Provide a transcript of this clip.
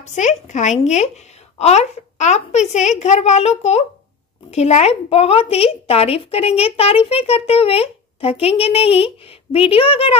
से खाएंगे और आप इसे घर वालों को खिलाएं, बहुत ही तारीफ करेंगे, तारीफें करते हुए थकेंगे नहीं। वीडियो अगर